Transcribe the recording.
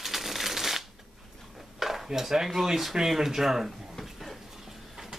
Yes, angrily scream in German.